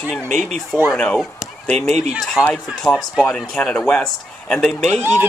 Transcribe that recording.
Team may be 4-0, they may be tied for top spot in Canada West, and they may even